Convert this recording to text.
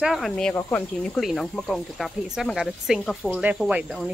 And me I gonna continue cleaning up my countertop here. So I got a sink full there for wipe down.